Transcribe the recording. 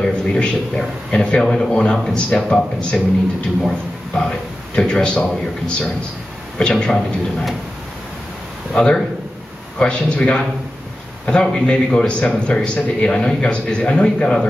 Of leadership there and a failure to own up and step up and say we need to do more about it to address all of your concerns, which I'm trying to do tonight. Other questions we got? I thought we'd maybe go to 7:30. You said to 8. I know you guys are busy. I know you've got other